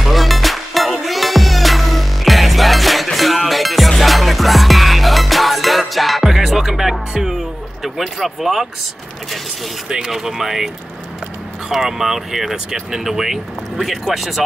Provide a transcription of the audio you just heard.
Ultra. Guys, you gotta check this out. This is the Cobra Skin. Alright guys, welcome back to the Winthrop Vlogs. I got this little thing over my car mount here that's getting in the way. We get questions all